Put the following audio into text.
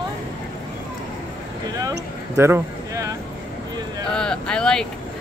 Ditto. Ditto? Yeah. I like.